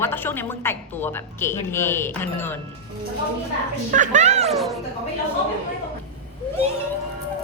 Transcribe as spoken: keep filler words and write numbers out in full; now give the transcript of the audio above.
ว่าตอนช่วงนี้มึงแต่งตัวแบบเก๋เท่เงินเงิน แล้วก็มีแบบ แต่ก็ไม่รู้